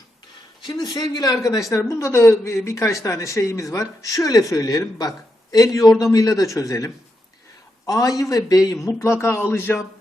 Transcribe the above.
Şimdi sevgili arkadaşlar, bunda da birkaç tane şeyimiz var. Şöyle söyleyelim. Bak, el yordamıyla da çözelim. A'yı ve B'yi mutlaka alacağım.